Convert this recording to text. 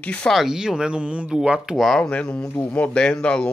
Que fariam, né, no mundo atual, né, no mundo moderno da